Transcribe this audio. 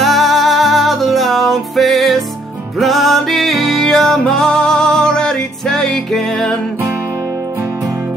The long face, Blondie, I'm already taken.